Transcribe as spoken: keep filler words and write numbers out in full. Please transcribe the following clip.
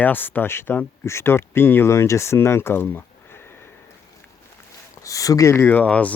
Beyaz taştan üç dört bin yıl öncesinden kalma. Su geliyor ağzından.